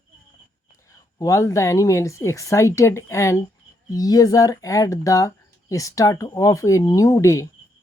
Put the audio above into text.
All the animals excited and eager at the start of a new day.